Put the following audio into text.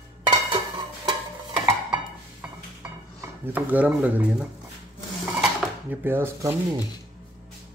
ये तो गर्म लग रही है ना, ये प्याज कम नहीं है।